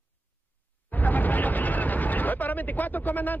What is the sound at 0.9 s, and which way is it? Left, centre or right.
A man's voice, left.